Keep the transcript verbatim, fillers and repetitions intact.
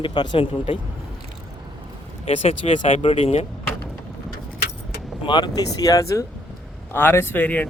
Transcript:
Percent ఉంటాయి. S H V S hybrid engine, Maruti Ciaz R S variant.